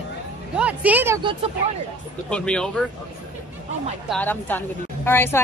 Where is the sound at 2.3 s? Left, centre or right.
Centre.